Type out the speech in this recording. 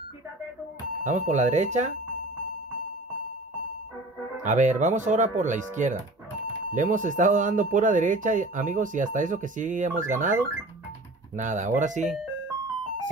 Vamos por la derecha. A ver, vamos ahora por la izquierda. Le hemos estado dando pura derecha, amigos, y hasta eso que sí hemos ganado. Nada, ahora sí.